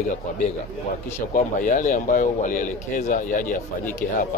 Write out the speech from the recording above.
Bega kwa bega kuhakikisha kwamba yale ambayo walielekeza yaje yafanyike hapa.